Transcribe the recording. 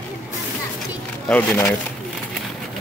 That would be nice.